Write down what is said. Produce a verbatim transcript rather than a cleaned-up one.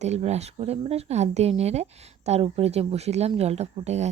তেল ব্রাশ করে, ব্রাশ হাত দিয়ে নেড়ে তার উপরে যে বসিয়ে দিলাম, জলটা ফুটে গেছে।